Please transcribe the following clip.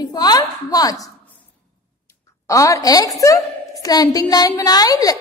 For watch. और x slanting line बनाई।